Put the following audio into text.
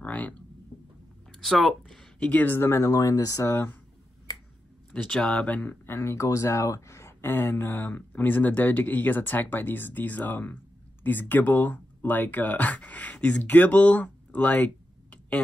Right? So he gives the Mandalorian this job, and he goes out, and when he's in the desert, he gets attacked by these Gible like these Gible like.